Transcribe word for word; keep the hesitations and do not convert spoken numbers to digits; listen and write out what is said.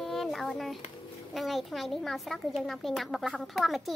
ល្អណាស់ហ្នឹងហើយថ្ងៃនេះមកស្រុកគឺយើងនាំគ្នាញ៉ាំបុកល្ហុងធម្មជាតិ។